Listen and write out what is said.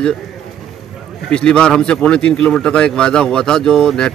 पिछली बार हमसे 2.75 किलोमीटर का एक वायदा हुआ था जो नेट।